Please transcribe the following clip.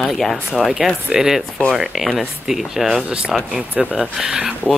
Yeah, so I guess it is for anesthesia. I was just talking to the woman.